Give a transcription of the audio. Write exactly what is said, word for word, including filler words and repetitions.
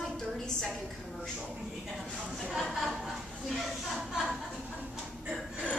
My thirty second commercial. Yeah.